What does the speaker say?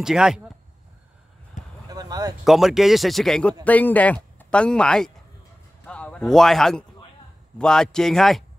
Chuyền hai. Còn bên kia với sự xuất hiện của Tiến Đen, Tấn Mãi, Hoài Hận và Chuyền hai.